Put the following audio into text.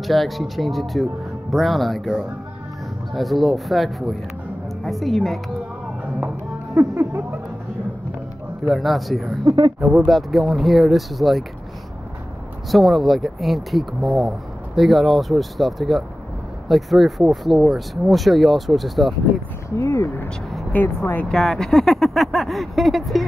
Jack, she changed it to Brown Eye Girl. So that's a little fact for you. I see you, Mick. You better not see her. Now we're about to go in here. This is like somewhat of like an antique mall. They got all sorts of stuff. They got like 3 or 4 floors. And we'll show you all sorts of stuff. It's huge. It's like got it's huge.